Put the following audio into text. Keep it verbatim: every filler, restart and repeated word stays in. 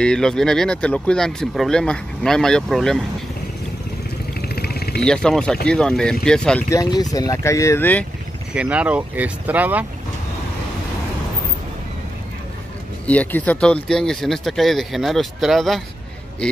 Y los viene viene te lo cuidan sin problema, no hay mayor problema. Y ya estamos aquí donde empieza el tianguis, en la calle de Genaro Estrada. Y aquí está todo el tianguis en esta calle de Genaro Estrada.